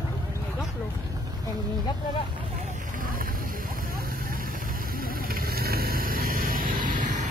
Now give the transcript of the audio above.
Em gốc luôn. Em gốc đó đó.